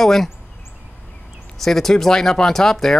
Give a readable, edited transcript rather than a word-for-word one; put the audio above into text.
Going. See the tubes lighting up on top there.